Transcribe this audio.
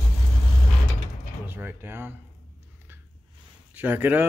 Goes right down. Check it out.